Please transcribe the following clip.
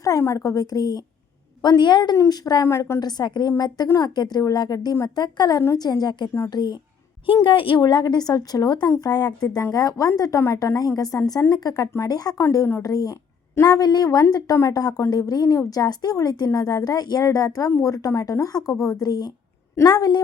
Fry ಮಾಡ್ಕೋಬೇಕ್ರಿ. ಒಂದು 2 ನಿಮಿಷ fry ಮಾಡ್ಕೊಂಡ್ರೆ ಸಾಕ್ರಿ, ಮೆತ್ತಗೂ ಆಕೈತ್ರಿ ಉಳ್ಳಾಗಡ್ಡಿ ಮತ್ತು ಕಲರ್ನು ಚೇಂಜ್ ಆಕೈತೆ ನೋಡ್ರಿ. ಹಿಂಗೆ ಈ ಉಳ್ಳಾಗಡ್ಡಿ ಸ್ವಲ್ಪ ಚಲೋ ತಂಗೆ ಫ್ರೈ ಆಗ್ತಿದ್ದಂಗೆ ಒಂದು ಟೊಮೆಟೊನ ಹಿಂಗೆ ಸಣ್ಣ ಸಣ್ಣಕ್ಕೆ ಕಟ್ ಮಾಡಿ ಹಾಕೊಂಡಿವಿ ನೋಡ್ರಿ. ನಾವಿಲ್ಲಿ ಒಂದು ಟೊಮೆಟೊ ಹಾಕೊಂಡಿವ್ರಿ. ನೀವು ಜಾಸ್ತಿ ಹುಳಿ ತಿನ್ನೋದಾದ್ರೆ 2 ಅಥವಾ 3 ಟೊಮೆಟೊನು ಹಾಕೋಬಹುದ್ರಿ. ನಾವಿಲ್ಲಿ.